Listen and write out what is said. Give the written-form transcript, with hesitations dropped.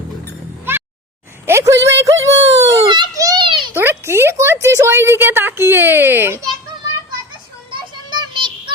এই খুশবু, এই খুশবু, তোরা কি করছিস ওইদিকে তাকিয়ে? দেখো মা, কত সুন্দর সুন্দর।